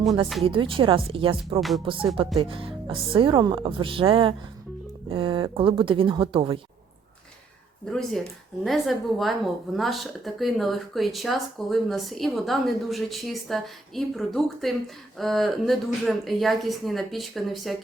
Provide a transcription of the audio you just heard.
На слідуючий раз я спробую посипати сиром вже коли буде він готовий. Друзі, не забуваймо в наш такий нелегкий час, коли в нас і вода не дуже чиста, і продукти не дуже якісні, напічкані всякими.